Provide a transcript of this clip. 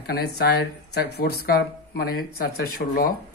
এখানে 4 4 স্কোয়ার মানে 4 4 16।